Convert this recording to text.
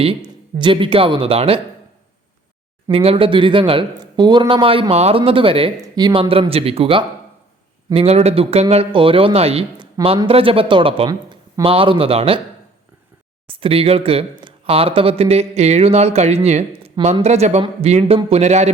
ജപിക്കാവുന്നതാണ്. നിങ്ങളുടെ ദുരിതങ്ങൾ പൂർണ്ണമായി മാറുന്നതുവരെ ഈ മന്ത്രം ജപിക്കുക. നിങ്ങളുടെ ദുഃഖങ്ങൾ ഓരോന്നായി മന്ത്രജപത്തോടൊപ്പം മാറുന്നതാണ്. സ്ത്രീകൾക്ക് ആർത്തവത്തിന്റെ 7 നാൾ കഴിഞ്ഞ് മന്ത്രജപം വീണ്ടും.